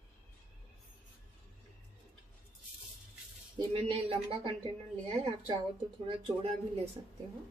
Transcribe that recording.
ये मैंने लंबा कंटेनर लिया है, आप चाहो तो थोड़ा चौड़ा भी ले सकते हो।